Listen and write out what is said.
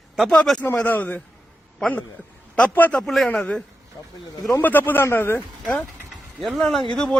தப்பா பேசணுமா ஏதாவது? பண்ண தப்பா தப்பு இல்லையா? அது இது ரொம்ப தப்பு தான்டா அது. எல்லாம் நாங்க இது.